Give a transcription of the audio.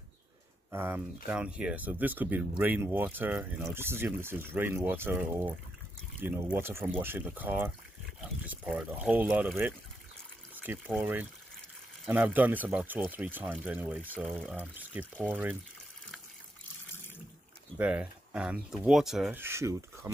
down here. So this could be rainwater, just assume this is rainwater or water from washing the car. I'll just pour a whole lot of it. Just keep pouring. And I've done this about 2 or 3 times anyway, so just keep pouring there, and the water should come.